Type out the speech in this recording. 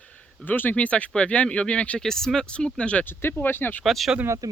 W różnych miejscach się pojawiałem i robiłem jakieś takie smutne rzeczy, typu właśnie na przykład siadłem na tym.